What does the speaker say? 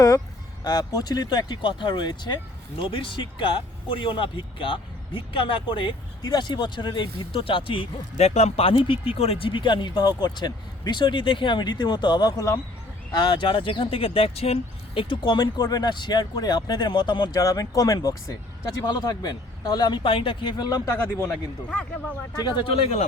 প্রচলিত একটি কথা রয়েছে, নবীর শিক্ষা করিও না ভিক্ষা। ভিক্ষা না করে 83 বছরের এই বৃদ্ধ চাচি দেখলাম পানি বিক্রি করে জীবিকা নির্বাহ করছেন। বিষয়টি দেখে আমি রীতিমতো অবাক হলাম। যারা যেখান থেকে দেখছেন একটু কমেন্ট করবেন আর শেয়ার করে আপনাদের মতামত জানাবেন কমেন্ট বক্সে। চাচি ভালো থাকবেন। তাহলে আমি পানিটা খেয়ে ফেললাম, টাকা দিব না কিন্তু। থাকে বাবা। ঠিক আছে, চলে গেলাম।